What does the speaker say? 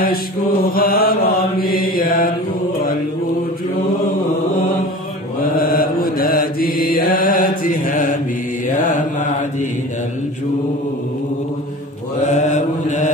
أشكو غرامي يا نور الوجود، وأنادي يا تهامي يا معدن الجود.